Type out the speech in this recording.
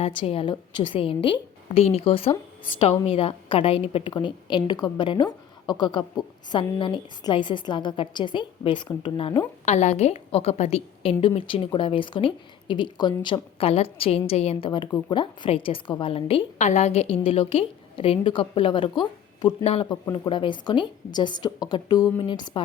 ఎలా చేయాలో చూసేయండి. దీనికోసం స్టవ్ మీద కడాయిని పెట్టుకొని ఎండు కొబ్బరిను ఒక కప్పు సన్నని స్లైసెస్ లాగా కట్ చేసి వేసుకుంటున్నాను. అలాగే ఒక 10 ఎండుమిర్చిని కూడా వేసుకొని ఇవి కొంచెం కలర్ చేంజ్ అయ్యేంత వరకు కూడా ఫ్రై చేసుకోవాలండి. అలాగే ఇందులోకి 2 కప్పుల వరకు పుట్నాల పప్పును కూడా వేసుకొని జస్ట్ ఒక 2 మినిట్స్ పాటు.